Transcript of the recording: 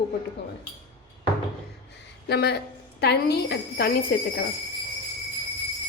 போட்டுக்கோங்க. நம்ம தண்ணி, அடுத்து தண்ணி சேர்த்துக்கலாம்.